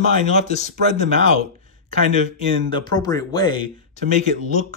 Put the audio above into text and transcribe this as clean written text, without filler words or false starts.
Mind, you'll have to spread them out kind of in the appropriate way to make it look